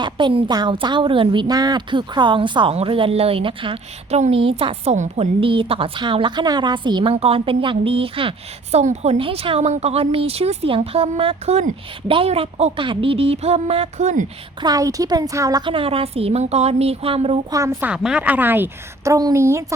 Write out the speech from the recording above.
เป็นดาวเจ้าเรือนวินาศคือครองสองเรือนเลยนะคะ ตรงนี้จะส่งผลดีต่อชาวลัคนาราศีมังกรเป็นอย่างดีค่ะ ส่งผลให้ชาวมังกรมีชื่อเสียงเพิ่มมากขึ้น ได้รับโอกาสดีๆ เพิ่มมากขึ้น ใครที่เป็นชาวลัคนาราศีมังกรมีความรู้ความสามารถอะไร ตรงนี้จะ